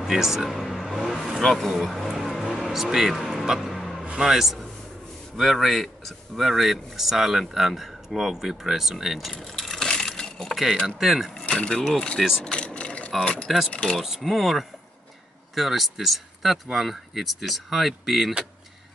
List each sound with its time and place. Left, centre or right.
0.0 s a man's voice: centre
0.5 s vehicle: centre
4.2 s a man's voice: centre
9.3 s a sound: centre
10.5 s a man's voice: centre
11.3 s speech: centre
12.4 s vehicle: centre
13.2 s speech: left
13.5 s a man's voice: centre